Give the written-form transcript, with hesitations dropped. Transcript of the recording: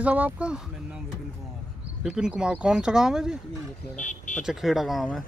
साहब आपका? मेरा नाम विपिन कुमार है। विपिन कुमार, कौन सा गांव है जी? ये खेड़ा। अच्छा, खेड़ा गांव है।